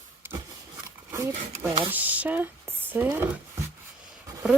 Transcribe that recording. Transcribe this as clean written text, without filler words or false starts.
І перше це.